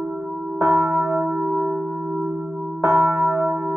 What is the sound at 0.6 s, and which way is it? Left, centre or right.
Church bell, right.